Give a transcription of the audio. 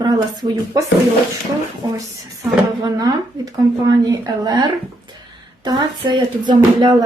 Брала свою посилочку, ось саме вона від компанії LR. Та це я тут замовляла.